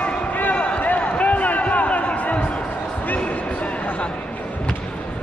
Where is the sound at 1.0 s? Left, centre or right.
Left.